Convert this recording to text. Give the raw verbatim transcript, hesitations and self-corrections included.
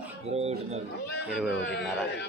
ఇరవై ఒకటిన్నర. ఇరవై ఒకటిన్నర.